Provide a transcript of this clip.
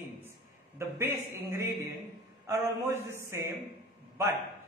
The base ingredient are almost the same, but